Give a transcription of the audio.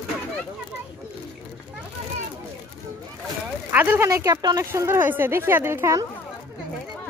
আদিল খান, এই ক্যাপটা অনেক সুন্দর হয়েছে, দেখি আদিল খান।